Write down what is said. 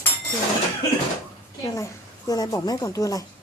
คืออะไร คืออะไร คืออะไรบอกแม่ก่อนตัวอะไร